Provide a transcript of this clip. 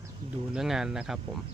ดูเนื้องานนะครับผม